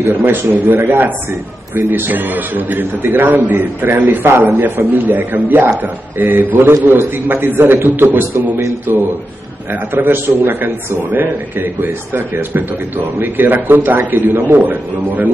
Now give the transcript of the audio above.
Ormai sono due ragazzi, quindi sono diventati grandi. 3 anni fa la mia famiglia è cambiata e volevo stigmatizzare tutto questo momento attraverso una canzone, che è questa, che Aspetto che torni, che racconta anche di un amore.